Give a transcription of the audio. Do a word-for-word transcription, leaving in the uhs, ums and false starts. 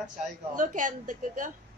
下一个。 Look at the 哥哥。